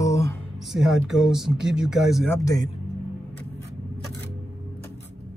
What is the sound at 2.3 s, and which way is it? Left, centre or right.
Speech, centre.